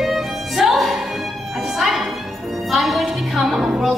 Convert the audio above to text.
So, I decided I'm going to become a world